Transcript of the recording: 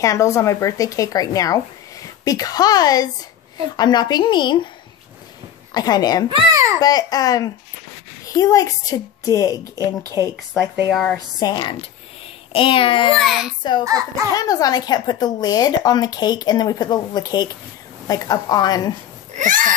Candles on my birthday cake right now because I'm not being mean. I kind of am. But he likes to dig in cakes like they are sand. And so if I put the candles on, I can't put the lid on the cake, and then we put the cake like up on the